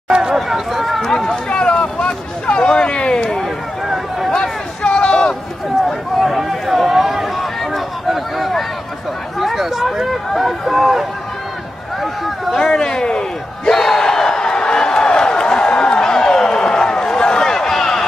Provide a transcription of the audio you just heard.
Shut off! Watch the shut off! 40. Watch the shut off! He's got a sprint. 30. Yeah!